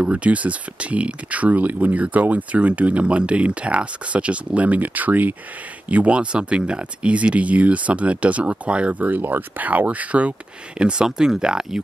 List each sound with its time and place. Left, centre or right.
0.0 s speech: right
2.0 s speech: right
4.6 s speech: right
5.9 s speech: right
8.9 s speech: right
10.8 s speech: right